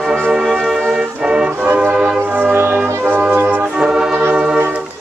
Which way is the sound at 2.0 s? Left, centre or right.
Right.